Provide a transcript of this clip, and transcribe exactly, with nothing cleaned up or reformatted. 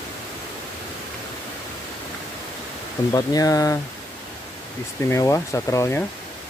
Tempatnya istimewa sakralnya.